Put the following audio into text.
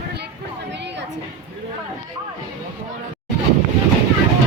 Late করে বেরিয়ে গেছে।